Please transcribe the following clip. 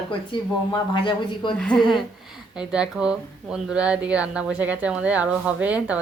করছি, বৌমা ভাজাভুজি করছে। এই দেখো বন্ধুরা, এদিকে রান্না বসে গেছে আমাদের, আরও হবে। তারপর।